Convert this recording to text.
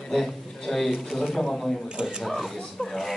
네, 저희 조석현 감독님부터 인사드리겠습니다.